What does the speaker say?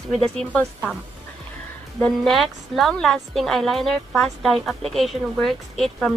with a simple stamp. The next long-lasting eyeliner fast drying application works it from